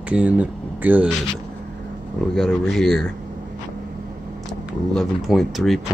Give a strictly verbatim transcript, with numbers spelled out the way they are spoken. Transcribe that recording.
Looking good. What do we got over here? eleven point three.